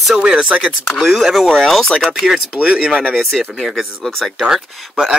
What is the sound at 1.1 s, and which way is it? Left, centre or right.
Speech, centre.